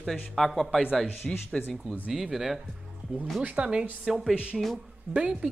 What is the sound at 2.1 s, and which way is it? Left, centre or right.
Speech, centre.